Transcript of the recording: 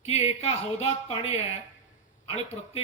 की एका हौदात पाणी आहे आणि प्रत्येक.